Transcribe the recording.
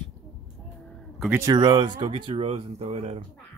Go get your rose. Go get your rose and throw it at him.